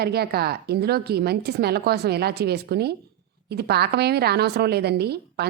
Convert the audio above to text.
కరిగాక ఇందులోకి మంచి స్మెల్ కోసం ఇలాచీ వేసుకుని, ఇది పాకమేమీ రానవసరం లేదండి.